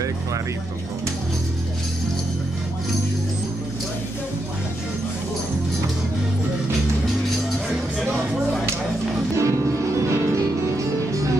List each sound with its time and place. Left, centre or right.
9.4 s music: right